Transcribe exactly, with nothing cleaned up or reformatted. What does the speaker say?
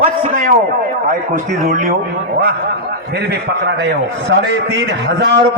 बच गए हो. काय कुस्ती जोडली हो. वाह, फिर भी पकड़ा गए हो. साडेतीन हजार.